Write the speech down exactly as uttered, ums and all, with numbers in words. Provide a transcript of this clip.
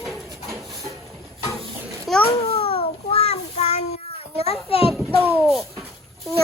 หนูหูความกันหนูเสร็จตู่.